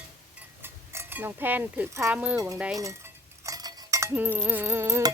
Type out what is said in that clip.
น้องแท่นถือผ้ามือหวังใดนี่